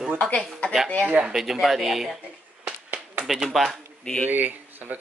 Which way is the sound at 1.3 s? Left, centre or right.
Centre.